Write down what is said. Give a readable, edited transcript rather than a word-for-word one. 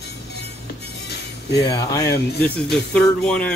Yeah, I am. This is the third one I